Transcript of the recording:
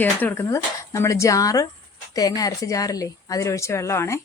ചേർത്ത് കൊടുക്കുന്നത് നമ്മൾ ജാറ്, തേങ്ങ അരച്ച ജാറില്ലേ, അതിലൊഴിച്ച വെള്ളമാണേ.